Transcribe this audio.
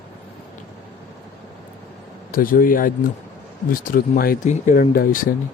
તો જોઈએ આજનું વિસ્તૃત માહિતી એરંડા વિશેની.